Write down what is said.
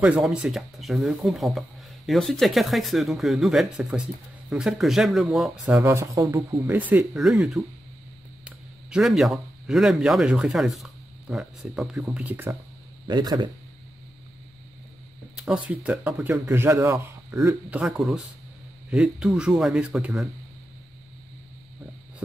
Pourquoi ils ont remis ces cartes? Je ne comprends pas. Et ensuite, il y a 4 ex donc nouvelles cette fois-ci. Donc celle que j'aime le moins, ça va surprendre beaucoup, mais c'est le Mewtwo. Je l'aime bien, hein. Je l'aime bien, mais je préfère les autres. Voilà, c'est pas plus compliqué que ça. Mais elle est très belle. Ensuite, un Pokémon que j'adore, le Dracolosse. J'ai toujours aimé ce Pokémon. Voilà.